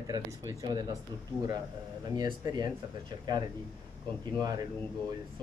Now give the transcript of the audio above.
Mettere a disposizione della struttura la mia esperienza per cercare di continuare lungo il